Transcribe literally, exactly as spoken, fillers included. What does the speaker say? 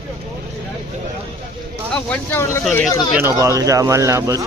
બસો ને એક રૂપિયાનો ભાવ છે આ માલના. બસો.